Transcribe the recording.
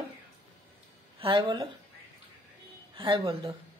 हाय बोलो, हाय बोल दो।